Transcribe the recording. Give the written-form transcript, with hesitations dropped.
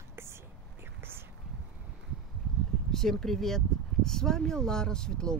Yksi, yksi. Всем привет! С вами Лара Светлова.